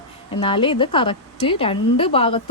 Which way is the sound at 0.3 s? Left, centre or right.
Centre.